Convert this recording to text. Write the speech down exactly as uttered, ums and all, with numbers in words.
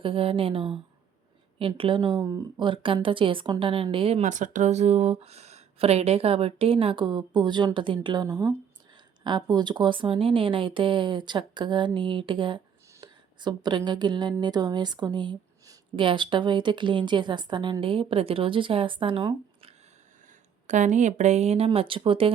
చక్కగా నేను ఇంట్లోను వర్క్ అంతా చేసుకుంటానండి. మరుసటి రోజు ఫ్రైడే కాబట్టి నాకు పూజ ఉంటుంది ఇంట్లోను. ఆ పూజ కోసమని నేనైతే చక్కగా నీట్గా శుభ్రంగా గిన్నెలన్నీ తోమేసుకుని గ్యాస్ స్టవ్ అయితే క్లీన్ చేసేస్తానండి. ప్రతిరోజు చేస్తాను, కానీ ఎప్పుడైనా మర్చిపోతే.